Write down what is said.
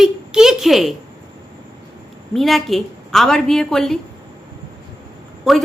কি খেয়ে মিনাকে আবার বিয়ে করলি? ওই।